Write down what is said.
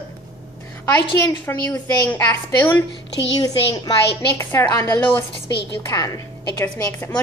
I changed from using a spoon to using my mixer on the lowest speed you can. It just makes it much